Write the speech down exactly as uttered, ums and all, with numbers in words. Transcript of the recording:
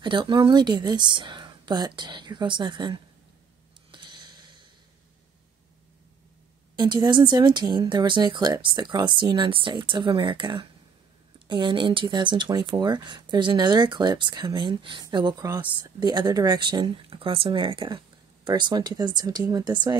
I don't normally do this, but here goes nothing. In two thousand seventeen, there was an eclipse that crossed the United States of America. And in two thousand twenty-four, there's another eclipse coming that will cross the other direction across America. First one, two thousand seventeen, went this way.